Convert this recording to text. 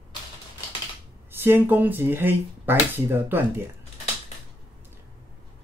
先攻击黑白棋的断点。